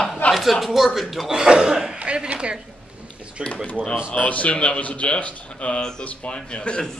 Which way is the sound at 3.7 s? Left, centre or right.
Left.